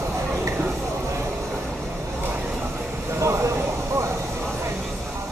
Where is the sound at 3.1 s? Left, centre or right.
Right.